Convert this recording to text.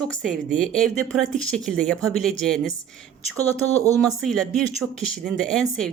Çok sevdiği, evde pratik şekilde yapabileceğiniz, çikolatalı olmasıyla birçok kişinin de en sevdiği.